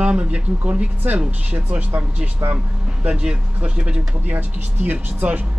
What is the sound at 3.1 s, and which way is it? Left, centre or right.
Speech, right.